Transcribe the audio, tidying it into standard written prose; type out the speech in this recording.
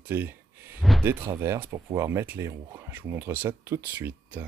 Des traverses pour pouvoir mettre les roues. Je vous montre ça tout de suite.